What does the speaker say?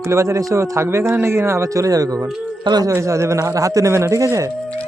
বাজারে এসে থাকবে এখানে নাকি না আবার চলে যাবে কখন? চলো এসো, এসো, দেবে না, আর হাতে নেবে না, ঠিক আছে?